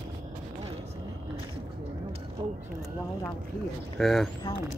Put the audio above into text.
Boy, isn't that nice and clear? No boats are allowed out here. Yeah. Hell.